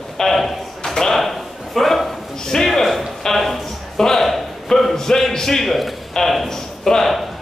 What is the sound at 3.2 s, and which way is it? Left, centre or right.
Music, centre.